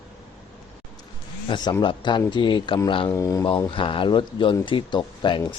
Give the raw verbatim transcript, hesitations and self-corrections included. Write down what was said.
สำหรับท่านที่กำลังมองหารถยนต์ที่ตกแต่ง